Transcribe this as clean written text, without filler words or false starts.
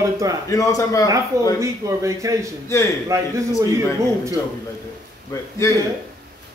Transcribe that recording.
The time. You know what I'm talking about? Not for a week or a vacation. Yeah. Like, this is where you move to. Like that. But yeah.